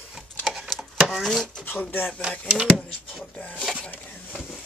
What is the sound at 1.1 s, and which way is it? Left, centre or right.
Chopping, centre.